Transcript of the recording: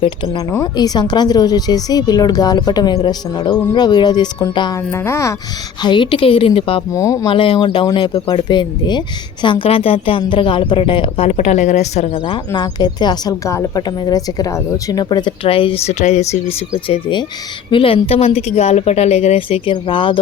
పెడుతున్నాను. ఈ సంక్రాంతి రోజు వచ్చేసి పిల్లోడు గాలిపటం ఎగరేస్తున్నాడు. ఉండరా వీడియో తీసుకుంటా అన్నానా, హైట్కి ఎగిరింది పాపము, మళ్ళీ ఏమో డౌన్ అయిపోయి పడిపోయింది. సంక్రాంతి అయితే అందరూ గాలిపటాలు ఎగరేస్తారు కదా, నాకైతే అసలు గాలిపటం ఎగరేసేకి రాదు. చిన్నప్పుడైతే ట్రై చేసి ట్రై చేసి విసుగొచ్చేది. మీలో ఎంతమందికి గాలిపటాలు ఎగరేసేకి రాదో?